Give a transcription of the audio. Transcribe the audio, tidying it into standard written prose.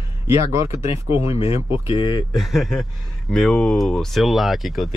E agora que o trem ficou ruim mesmo, porque meu celular aqui que eu tenho.